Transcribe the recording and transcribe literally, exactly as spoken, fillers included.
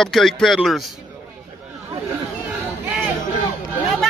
Cupcake peddlers.